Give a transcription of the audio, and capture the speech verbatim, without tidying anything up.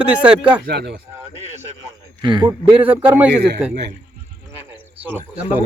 साहेब का? जाधव. कुठ- डेरे साहेब करमायचेच आहेत काय? नाही.